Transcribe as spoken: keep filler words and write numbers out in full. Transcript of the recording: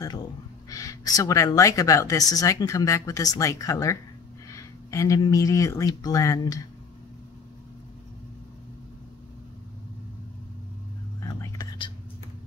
Little. So what I like about this is I can come back with this light color and immediately blend. I like that.